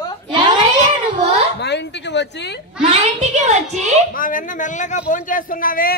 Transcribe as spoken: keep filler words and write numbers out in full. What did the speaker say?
ఎవరయ్యా నువ్వు? మా ఇంటికి వచ్చి మా ఇంటికి వచ్చి మా వెన్న మెల్లగా భోంచేస్తున్నావే.